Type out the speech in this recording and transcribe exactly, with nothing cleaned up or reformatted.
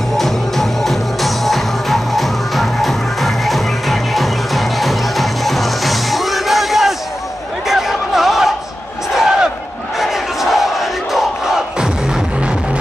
Goedendag, ik heb hem gehad. Sterf!